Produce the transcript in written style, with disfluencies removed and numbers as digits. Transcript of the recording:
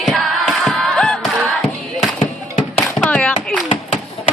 Oh,